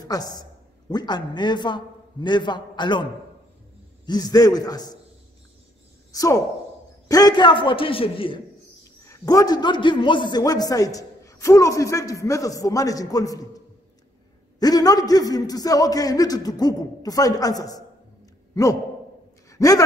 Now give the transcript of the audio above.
Us. We are never, never alone. He's there with us. So, pay careful attention here. God did not give Moses a website full of effective methods for managing conflict. He did not give him to say, okay, you need to Google to find answers. No. Neither